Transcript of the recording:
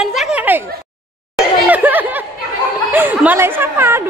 जाखायाखै मालाय साफा।